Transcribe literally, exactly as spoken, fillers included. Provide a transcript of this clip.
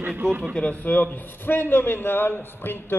N'est autre que la sœur du phénoménal sprinter.